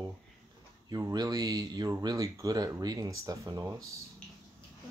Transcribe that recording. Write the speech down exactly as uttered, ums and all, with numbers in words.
You really, you're really good at reading, Stephanos.